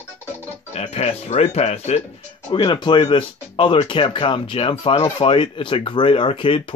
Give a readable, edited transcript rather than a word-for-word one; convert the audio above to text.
I passed right past it. We're going to play this other Capcom gem, Final Fight. It's a great arcade